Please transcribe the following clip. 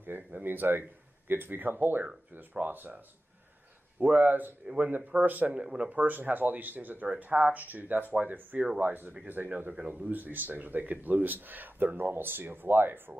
Okay, that means I get to become holier through this process. Whereas when a person has all these things that they're attached to, that's why their fear rises, because they know they're going to lose these things, or they could lose their normalcy of life or